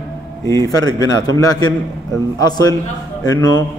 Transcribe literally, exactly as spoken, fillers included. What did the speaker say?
يفرق بيناتهم، لكن الأصل انه.